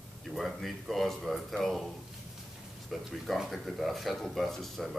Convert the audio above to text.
You won't need cars, the hotel, but we contacted our shuttle buses, so